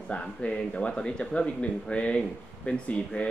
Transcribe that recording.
3 เพลง แต่ว่าตอนนี้จะเพิ่มอีก 1 เพลงเป็น 4 เพล